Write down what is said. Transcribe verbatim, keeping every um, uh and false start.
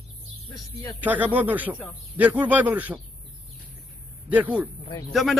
Me shtëpia. Qa ka bërë më shumë? Deri kur bajmë më shumë? Deri kur? Do me.